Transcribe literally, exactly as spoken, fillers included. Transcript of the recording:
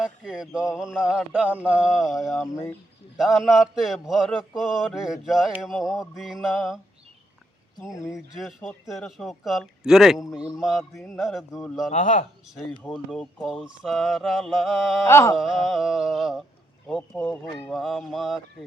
কে দাও না ডানায়, আমি ডানাতে ভর করে যাই মদিনা। তুমি যে সত্যের সকাল, জোরে। তুমি মদিনার দুলাল, সেই হলো কৌসার আলা। ও প্রভু আমাকে।